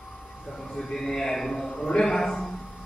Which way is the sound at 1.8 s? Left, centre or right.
Centre.